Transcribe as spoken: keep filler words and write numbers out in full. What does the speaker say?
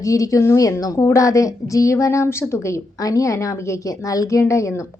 നൽകിയിരിക്കുന്നു എന്നും കൂടാതെ ജീവനാംശ തുകയും അനി അനാമികയ്ക്ക് നൽകേണ്ട എന്നും.